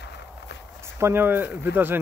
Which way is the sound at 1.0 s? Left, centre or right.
Right.